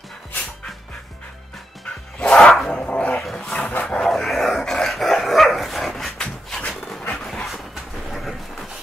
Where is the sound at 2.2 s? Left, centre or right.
Centre.